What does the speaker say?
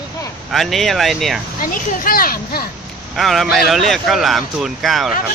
ค่ะ อันนี้อะไรเนี่ย อันนี้คือข้าวหลามค่ะ อ้าวทำไมเราเรียกข้าวหลามทูลเกล้าล่ะครับ?